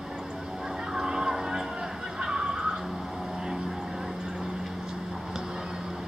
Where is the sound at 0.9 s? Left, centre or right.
Centre.